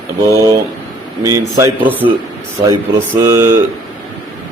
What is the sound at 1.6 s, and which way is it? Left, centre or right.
Speech, centre.